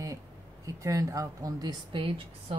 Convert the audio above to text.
it turned out on this page. So.